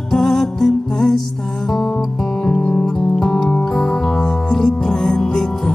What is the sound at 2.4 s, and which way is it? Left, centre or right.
Music, left.